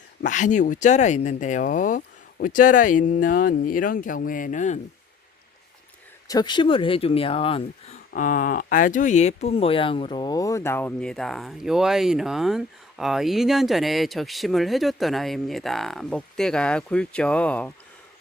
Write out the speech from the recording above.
많이 웃자라 있는데요. 웃자라 있는 이런 경우에는 적심을 해주면 아주 예쁜 모양으로 나옵니다. 이 아이는 2년 전에 적심을 해줬던 아이입니다. 목대가 굵죠.